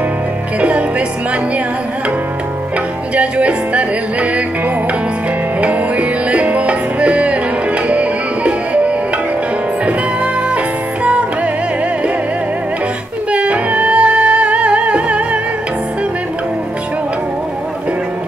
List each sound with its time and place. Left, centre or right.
0.6 s music: right
3.2 s music: right
5.6 s music: right
13.3 s music: right